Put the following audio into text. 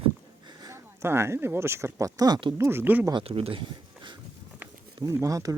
Та, і ліворуч Карпат. Та, тут дуже, дуже багато людей. Тут багато.